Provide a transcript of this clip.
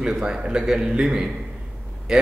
Simplify એટલે કે limit.